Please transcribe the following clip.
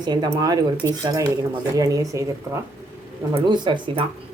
சேர்ந்த மாதிரி ஒரு பீஸாக தான் இன்றைக்கி நம்ம பிரியாணியே செய்திருக்கிறோம். நம்ம லூஸ் அரிசி தான்.